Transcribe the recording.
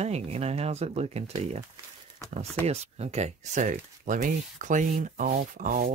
You know, how's it looking to you? I see us. Okay, so let me clean off all